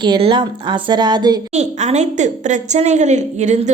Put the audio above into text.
எல்லாம் அசராது. நீ அனைத்து பிரச்சனைகளில் இருந்து.